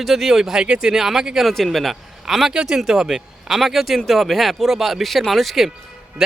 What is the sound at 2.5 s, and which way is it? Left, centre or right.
Speech, centre.